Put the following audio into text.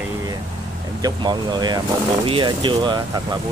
Thì em chúc mọi người một buổi trưa thật là vui.